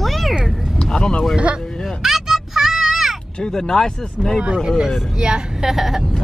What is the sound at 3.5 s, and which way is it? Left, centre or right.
Speech, left.